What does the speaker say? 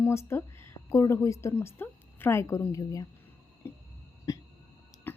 मस्त कोरडं होईस तर मस्त फ्राय करून घेऊया.